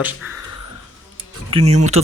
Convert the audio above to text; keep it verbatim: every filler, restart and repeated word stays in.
Dün yumurta.